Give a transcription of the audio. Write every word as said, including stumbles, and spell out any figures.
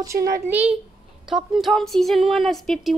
Unfortunately, Talking Tom Season one has fifty.